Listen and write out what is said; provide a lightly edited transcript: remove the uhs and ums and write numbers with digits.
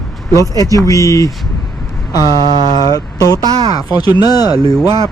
รถ SUV Toyota Fortuner หรือว่า